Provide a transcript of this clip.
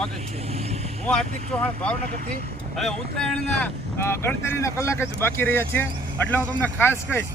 સ્વાગત છે. હું હાર્દિક ચૌહાણ ભાવનગરથી. હવે ઉત્તરાયણના ગણતરીના કલાક જ બાકી રહ્યા છે, એટલે હું તમને ખાસ કહીશ.